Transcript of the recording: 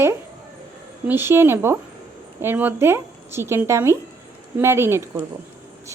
মিশিয়ে নেব। এর মধ্যে চিকেনটা আমি ম্যারিনেট করব।